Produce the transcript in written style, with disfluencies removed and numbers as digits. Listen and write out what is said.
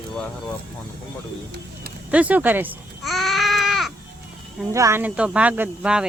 વાહરવા phone કુંબડવી. તું શું કરીશ? જો આને તો ભાગ જ ભાવે.